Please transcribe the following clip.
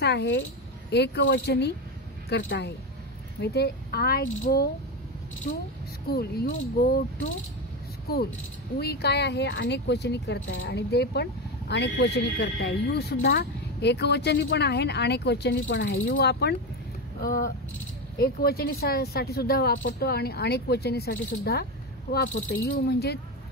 आहे, एकवचनी कर्ता आहे. इथे I go to school, you go to school. We काय आहे? अनेक वचनी कर्ता आहे आणि दे पण अनेक वचनी कर्ता आहे. यू सुद्धा एकवचनी पण आहे आणि अनेक वचनी पण आहे. यू आपण एकवचनी साठी सुद्धा वापरतो आणि अनेक वचनीसाठी सुद्धा वापरतो. यू म्हणजे.